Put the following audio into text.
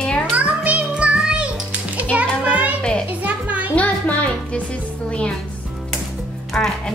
Mommy, mine! Is that mine? Bit. Is that mine? No, it's mine. This is Lian's. All right, and